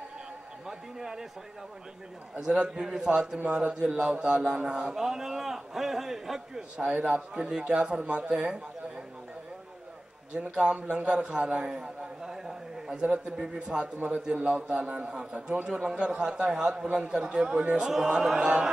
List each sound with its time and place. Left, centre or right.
0.7 s a man's voice: centre
2.4 s a man's voice: centre
7.1 s a man's voice: centre
10.5 s a man's voice: centre
11.7 s a sound: centre
13.6 s a man's voice: centre